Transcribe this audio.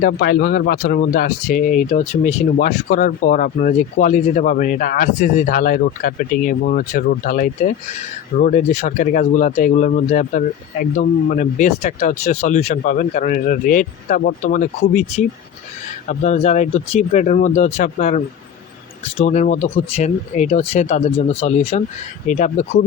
এটা পাইল ভাঙার পাথরের মধ্যে আসছে। এইটা হচ্ছে মেশিন ওয়াশ করার পর আপনারা যে কোয়ালিটিটা পাবেন, এটা আরসিসি ঢালাই, রোড কার্পেটিং এবং হচ্ছে রোড ঢালাইতে, রোডের যে সরকারি কাজগুলোতে, এগুলোর মধ্যে আপনার একদম মানে বেস্ট একটা হচ্ছে সলিউশন পাবেন। কারণ এটা রেটটা বর্তমানে খুবই চিপ। আপনারা যারা একটু চিপ রেটের মধ্যে হচ্ছে আপনার স্টোনের মতো খুঁজছেন, এইটা হচ্ছে তাদের জন্য সলিউশন। এটা আপনি খুবই।